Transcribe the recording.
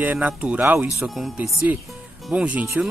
É natural isso acontecer? Bom, gente, eu